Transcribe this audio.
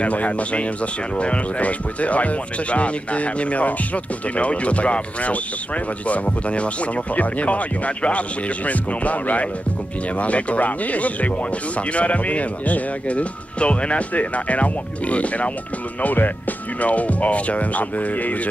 Moim marzeniem zawsze było produkować płyty, ale wcześniej nigdy nie miałem środków do tego. To tak jak chcesz prowadzić samochód, a nie masz samochodu, a nie masz go. Możesz jeździć z kumplami, ale jak kumpli nie ma, no to nie jeździsz, bo sam samochodu nie masz. Yeah, I get it. So, and that's it. And I want people to know that Chciałem, żeby ludzie